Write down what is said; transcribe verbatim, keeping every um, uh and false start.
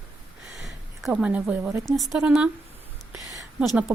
Яка в мене виворотня сторона. Можна.